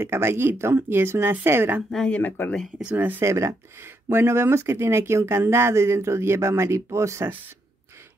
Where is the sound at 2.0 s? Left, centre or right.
Left.